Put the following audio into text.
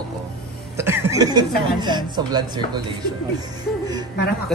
Ko. Saan, saan? Sa blood circulation. Parang ako.